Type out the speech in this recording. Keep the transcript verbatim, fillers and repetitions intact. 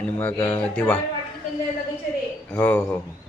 आणि मग अ, दिवा. हो हो हो.